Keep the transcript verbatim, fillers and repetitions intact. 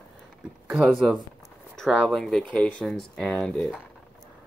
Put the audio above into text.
Because of traveling vacations and it.